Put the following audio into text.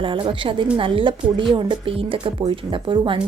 പക്ഷെ അതിന് നല്ല പൊടിയുണ്ട്, പെയിന്റൊക്കെ പോയിട്ടുണ്ട്. അപ്പോൾ ഒരു വൺ